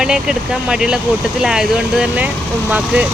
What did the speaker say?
പണിയൊക്കെ എടുക്കാൻ മടിയുള്ള കൂട്ടത്തിലായതുകൊണ്ട് തന്നെ ഉമ്മാക്ക്.